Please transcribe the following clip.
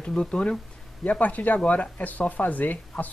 Do túnel. E a partir de agora é só fazer a